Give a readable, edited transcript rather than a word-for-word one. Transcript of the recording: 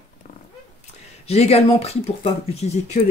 J'ai également pris, pour pas utiliser que